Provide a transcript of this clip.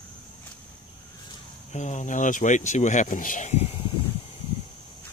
Oh, now let's wait and see what happens.